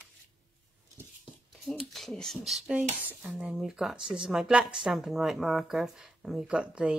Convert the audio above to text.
Okay, clear some space, and then we've got, so this is my black Stampin' Write marker, and we've got the